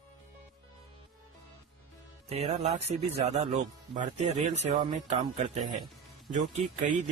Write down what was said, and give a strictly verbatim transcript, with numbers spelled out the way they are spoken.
तेरह लाख से भी ज्यादा लोग भारतीय रेल सेवा में काम करते हैं, जो कि कई।